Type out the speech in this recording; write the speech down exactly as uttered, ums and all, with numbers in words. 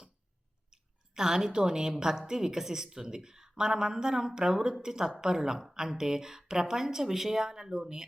దానితోనే భక్తి వికసిస్తుంది. మనమందరం ప్రవృత్తి తత్పరులం, అంటే ప్రపంచ విషయాలలోనే.